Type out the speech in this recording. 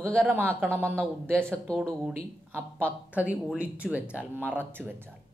സുഖകരമാക്കണമെന്ന ഉദ്ദേശത്തോടുകൂടി ആ പദ്ധതി ഒളിച്ചു വെച്ചാൽ, മറച്ചു വെച്ചാൽ.